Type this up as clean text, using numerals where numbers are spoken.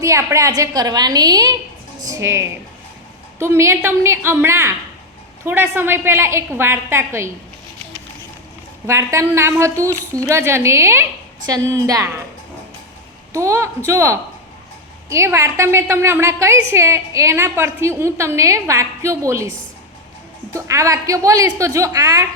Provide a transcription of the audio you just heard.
આપણે આજે કરવાની છે. તો મેં તમને હમણાં થોડા સમય પહેલાં એક વાર્તા કહી. વાર્તાનું નામ હતું સૂરજ અને ચંદા. તો જો, એ વાર્તા મેં તમને હમણાં કહી છે, એના પરથી હું તમને વાક્યો બોલીશ. તો આ વાક્યો બોલીશ તો જો આ.